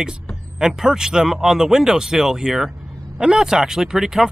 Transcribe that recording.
And perch them on the windowsill here, and that's actually pretty comfortable.